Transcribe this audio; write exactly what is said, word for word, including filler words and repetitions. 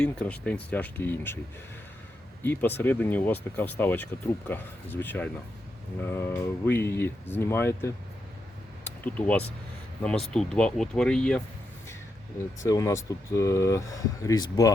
Кронштейн стяжки інший. І посередині у вас така вставочка, трубка, звичайно. Е, Ви її знімаєте. Тут у вас на мосту два отвори є. Е, Це у нас тут е, різьба.